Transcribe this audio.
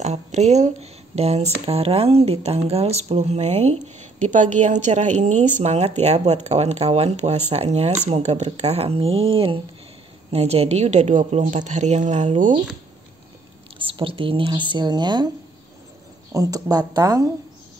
April dan sekarang di tanggal 10 Mei. Di pagi yang cerah ini semangat ya buat kawan-kawan puasanya, semoga berkah, amin. Nah, jadi udah 24 hari yang lalu seperti ini hasilnya. Untuk batang.